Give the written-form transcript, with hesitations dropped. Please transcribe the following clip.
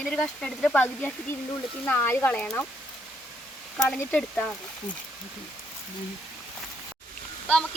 ഒരു കഷ്ണം എടുത്തിട്ട് പകുതിയാക്കിയിട്ട് ഇതിന്റെ ഉള്ളിലേക്ക് നാര് കളയണം. കളഞ്ഞിട്ട് എടുത്താൽ മതി. അപ്പൊ നമുക്ക്.